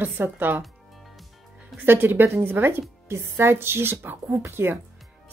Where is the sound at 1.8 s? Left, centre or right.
Right.